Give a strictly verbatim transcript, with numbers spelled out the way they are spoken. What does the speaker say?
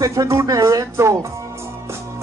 Hecho en un evento.